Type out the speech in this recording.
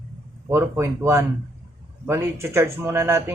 4.1. Bali, charge muna natin.